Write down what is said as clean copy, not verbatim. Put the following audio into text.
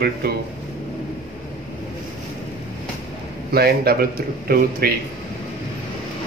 2 9223.